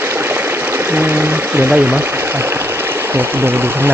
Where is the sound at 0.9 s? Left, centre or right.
Right.